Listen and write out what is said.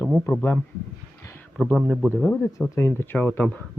Тому проблем не буде. Виведеться оцей індичао там.